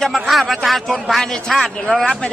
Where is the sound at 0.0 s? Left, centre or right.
Centre.